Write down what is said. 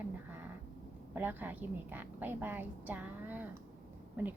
นะคะ ไปแล้วค่ะ คลิปนี้กะบ๊ายบายจ้า มื้อนี้